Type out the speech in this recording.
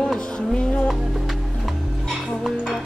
ごい炭の香りが。